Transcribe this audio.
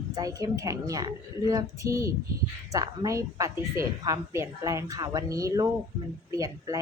ใจเข้มแข็งเนี่ยเลือกที่ จะไม่ปฏิเสธความเปลี่ยนแปลงค่ะ วันนี้โลกมันเปลี่ยนแปลง